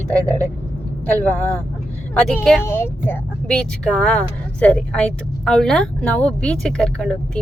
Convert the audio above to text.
ಹೇಳ್ತಾ ಇದ್ದಾಳೆ ಅಲ್ವಾ? ಅದಕ್ಕೆ ಬೀಚ್ಗಾ? ಸರಿ ಆಯಿತು, ಅವಳನ್ನ ನಾವು ಬೀಚಿಗೆ ಕರ್ಕೊಂಡು ಹೋಗ್ತೀವಿ.